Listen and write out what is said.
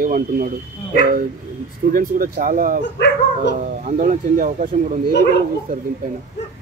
అంటున్నాడు. స్టూడెంట్స్ కూడా చాలా ఆందోళన చెందే అవకాశం కూడా ఉంది. ఏ విధంగా చూస్తారు దీనిపైన?